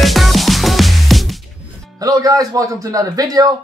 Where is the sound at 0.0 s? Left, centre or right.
Centre.